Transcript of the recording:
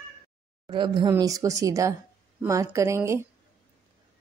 और अब हम इसको सीधा मार्क करेंगे।